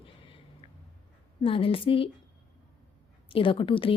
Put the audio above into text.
నాకు తెలిసి ఇది ఒక 2-3.